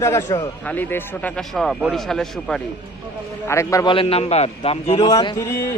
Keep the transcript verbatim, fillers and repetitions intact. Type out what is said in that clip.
টাকা শো। খালি দেড়শো টাকা শ, বরিশালের সুপারি। আরেকবার বলেন নাম্বার, দাম কম জিরো ওয়ান আছে। থ্রি।